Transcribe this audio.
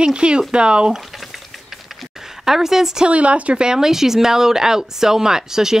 Cute though. Ever since Tilly lost her family, she's mellowed out so much. So she